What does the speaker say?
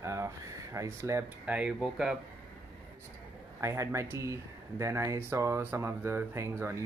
I slept, I woke up, I had my tea, then I saw some of the things on